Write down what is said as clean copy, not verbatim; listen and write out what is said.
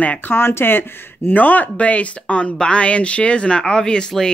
That content, not based on buying shiz. And I obviously